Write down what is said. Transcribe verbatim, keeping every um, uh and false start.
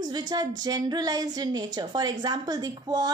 Which are generalized in nature. For example, the quant.